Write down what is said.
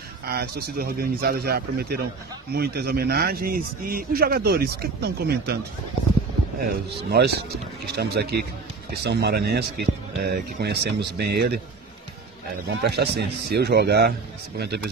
As torcidas organizadas já prometeram muitas homenagens e os jogadores, o que estão comentando? Nós que estamos aqui, que somos maranhenses, que conhecemos bem ele, vamos prestar sim. Se eu jogar, se porventura.